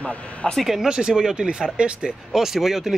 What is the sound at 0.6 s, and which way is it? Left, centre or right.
Speech, centre.